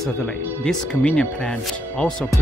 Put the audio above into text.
This camellia plant also